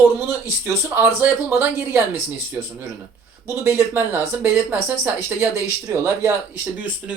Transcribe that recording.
Formunu istiyorsun. Arıza yapılmadan geri gelmesini istiyorsun ürünün. Bunu belirtmen lazım. Belirtmezsen sen işte ya değiştiriyorlar ya işte bir üstünü.